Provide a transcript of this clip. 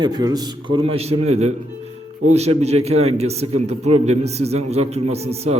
Yapıyoruz. Koruma işlemi nedir? Oluşabilecek herhangi sıkıntı, problemin sizden uzak durmasını sağlar.